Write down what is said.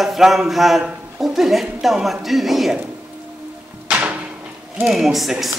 Fram här och berätta om att du är homosexuell.